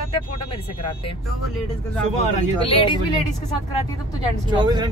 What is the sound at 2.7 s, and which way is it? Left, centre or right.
Speech, centre.